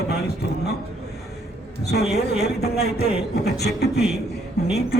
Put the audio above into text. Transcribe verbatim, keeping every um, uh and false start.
భావిస్తూ ఉన్నాం. సో ఏ ఏ విధంగా అయితే ఒక చెట్టుకి నీటిలో.